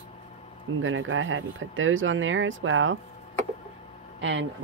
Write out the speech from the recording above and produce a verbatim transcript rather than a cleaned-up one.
I'm gonna go ahead and put those on there as well. And